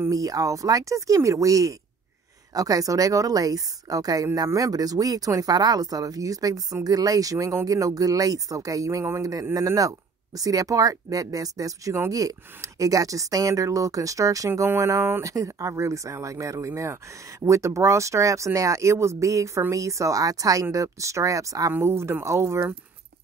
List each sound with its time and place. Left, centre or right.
0.1 s a woman's voice: right